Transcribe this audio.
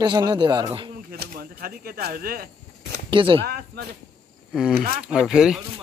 देवाहरूको के चाहिँ अब फेरि।